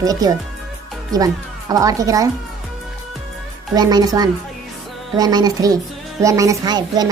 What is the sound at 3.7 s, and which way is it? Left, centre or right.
Speech, centre.